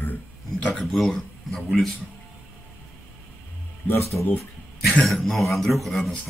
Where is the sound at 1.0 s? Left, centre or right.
Centre.